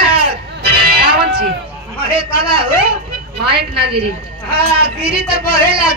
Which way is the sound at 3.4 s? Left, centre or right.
Right.